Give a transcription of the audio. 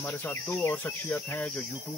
हमारे साथ दो और शख्सियत हैं जो यूट्यूब।